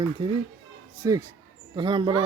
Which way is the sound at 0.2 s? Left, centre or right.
Centre.